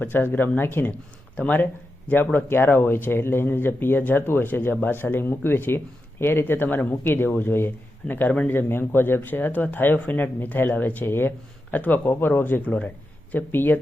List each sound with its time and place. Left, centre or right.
0.0 s speech: left